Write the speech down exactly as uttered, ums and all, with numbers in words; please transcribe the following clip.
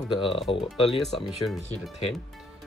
The our earlier submission, we hit the ten.